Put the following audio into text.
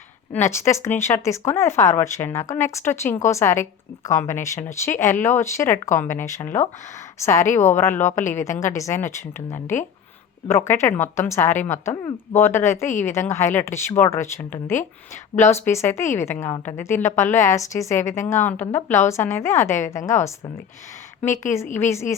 నచ్చితే screen shot తీసుకొని అది ఫార్వర్డ్ చేయండి నాకు. నెక్స్ట్ వచ్చి ఇంకో శారీ కాంబినేషన్ వచ్చి ఎల్లో వచ్చి రెడ్ కాంబినేషన్లో శారీ ఓవరాల్ లోపల ఈ విధంగా డిజైన్ వచ్చి ఉంటుందండి. బ్రొకెటెడ్ మొత్తం శారీ మొత్తం. బోర్డర్ అయితే ఈ విధంగా highlight rich border వచ్చి ఉంటుంది. బ్లౌజ్ పీస్ అయితే ఈ విధంగా ఉంటుంది. దీనిలో పళ్ళు యాస్టీస్ ఏ విధంగా ఉంటుందో బ్లౌజ్ అనేది అదే విధంగా వస్తుంది. మీకు ఇవి ఈ.